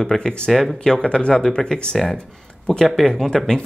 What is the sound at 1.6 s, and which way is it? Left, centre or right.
Speech, centre.